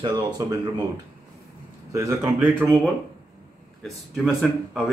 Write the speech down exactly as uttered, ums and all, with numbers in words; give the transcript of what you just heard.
Has also been removed. So it's a complete removal. It's tumescent away.